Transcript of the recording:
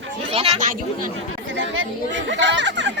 นี่นะ ตายอยู่นั่น จะได้เป็นกอง